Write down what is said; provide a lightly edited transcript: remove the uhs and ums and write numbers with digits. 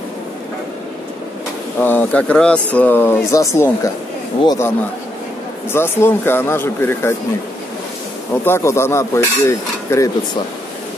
Как раз заслонка. Вот она. Заслонка, она же переходник. Вот так вот она, по идее, крепится.